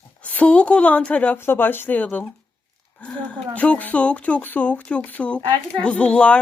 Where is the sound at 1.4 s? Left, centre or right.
Left.